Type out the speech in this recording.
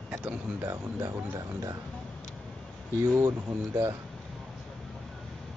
Itong Honda, Honda, Honda, Honda. Yun, Honda.